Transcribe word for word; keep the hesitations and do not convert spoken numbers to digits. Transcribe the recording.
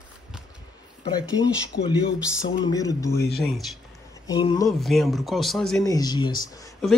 Para quem escolheu a opção número dois, gente, em novembro, quais são as energias? Eu vejo